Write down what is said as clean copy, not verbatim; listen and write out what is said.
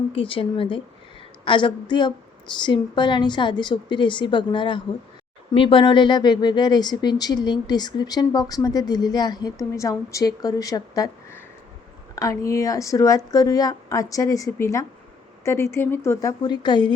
किचनमध्ये. आज अगदी सिंपल आणि साधी सोपी रेसिपी बघणार आहोत. मी बनवलेल्या वेगवेगळ्या रेसिपींची लिंक डिस्क्रिप्शन बॉक्समध्ये दिलेली आहे, तुम्ही जाऊन चेक करू शकतात. आणि सुरुवात करूया आजच्या रेसिपीला. तर इथे मी तोतापुरी कैरी.